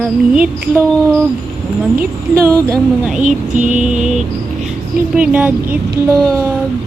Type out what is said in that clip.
Mangitlog, mangitlog ang mga itik. Libre nag-itlog.